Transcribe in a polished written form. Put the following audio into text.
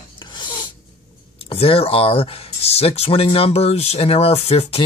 There are 6 winning numbers and there are 15